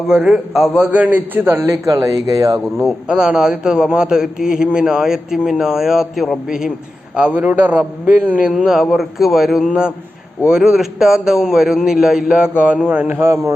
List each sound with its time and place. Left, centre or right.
0.1 s a man's voice: centre
0.9 s a man's voice: right
1.7 s speech: right
2.7 s a man's voice: centre
7.2 s a man's voice: right
8.5 s a man's voice: centre; by 13.1 s right
13.1 s a man's voice: right